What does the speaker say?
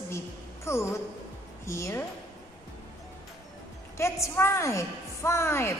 We put here. That's right, 5.